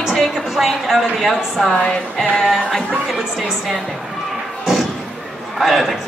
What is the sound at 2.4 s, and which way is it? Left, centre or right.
Speech, centre.